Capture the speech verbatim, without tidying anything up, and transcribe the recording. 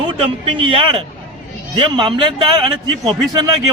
Dumping yard જે મામલતદાર અને chief ઓફિસરના.